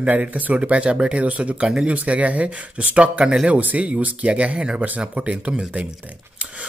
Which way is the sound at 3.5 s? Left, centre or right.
Right.